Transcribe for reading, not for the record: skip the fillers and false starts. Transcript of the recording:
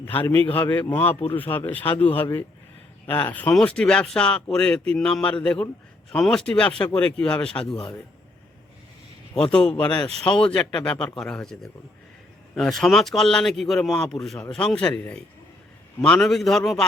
ধার্মিক হবে, মহাপুরুষ হবে, সাধু হবে। হ্যাঁ, সমষ্টি ব্যবসা করে 3 নম্বরে দেখুন, সমষ্টি ব্যবসা করে কিভাবে সাধু হবে, কত মানে সহজ একটা ব্যাপার করা হয়েছে দেখুন। সমাজ কল্যাণে কি করে মহাপুরুষ হবে সংসারীরাই। মানবিক ধর্ম।